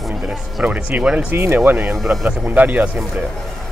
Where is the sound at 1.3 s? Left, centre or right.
Right.